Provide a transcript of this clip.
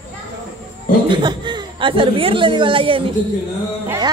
Ok. A servirle, digo a la Jenny. Antes que nada.